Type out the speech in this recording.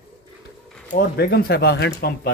और बेगम साहबा hand pump पर।